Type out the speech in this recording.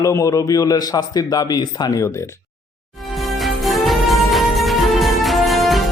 আলম ও রবিউলের শাস্তির দাবি স্থানীয়দের।